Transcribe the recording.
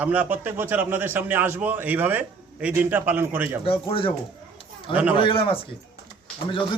আমরা প্রত্যেক বছর আপনাদের সামনে আসব, এইভাবে এই দিনটা পালন করে যাব। করে যাব। আমি ধন্যবাদ। করে গেলাম আজকে। আমি যত।